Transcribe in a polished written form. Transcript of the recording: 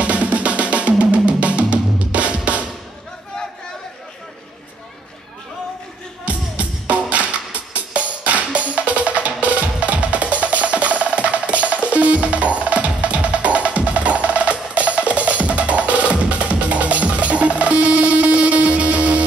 (no speech)